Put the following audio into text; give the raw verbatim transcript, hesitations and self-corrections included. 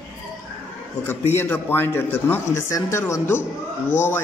Okay, பின்ற point எடுத்துக்கணும். இந்த centre வந்து ஓவா.